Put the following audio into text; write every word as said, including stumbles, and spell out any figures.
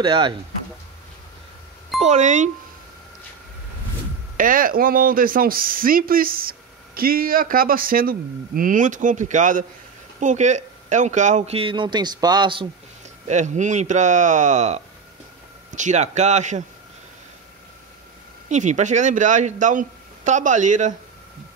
Embreagem. Porém, é uma manutenção simples que acaba sendo muito complicada, porque é um carro que não tem espaço, é ruim pra tirar a caixa. Enfim, para chegar na embreagem dá um trabalheira.